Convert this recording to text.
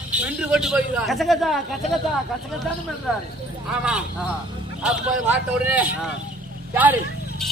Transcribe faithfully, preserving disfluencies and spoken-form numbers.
நின்று கொண்டு போகிறார். கசகசா கசகசா கசகசான்னு பண்றாரு. ஆமா. ஆ. அப்ப பார்த்த உடனே ஆ. யாரு?